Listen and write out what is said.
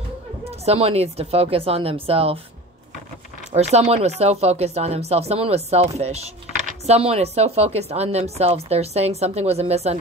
Someone needs to focus on themselves. Or someone was so focused on themselves. Someone was selfish. Someone is so focused on themselves. They're saying something was a misunderstanding.